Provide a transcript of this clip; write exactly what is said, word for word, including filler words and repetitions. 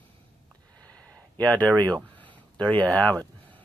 Yeah, there we go. There you have it.